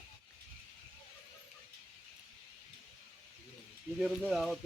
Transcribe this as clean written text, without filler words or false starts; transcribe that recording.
இங்கிருந்து.